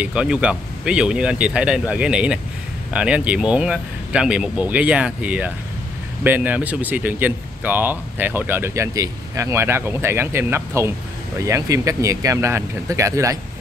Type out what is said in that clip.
Có nhu cầu. Ví dụ như anh chị thấy đây là ghế nỉ này, nếu anh chị muốn trang bị một bộ ghế da thì bên Mitsubishi Trường Chinh có thể hỗ trợ được cho anh chị. Ngoài ra cũng có thể gắn thêm nắp thùng, rồi dán phim cách nhiệt, camera hành trình, tất cả thứ đấy.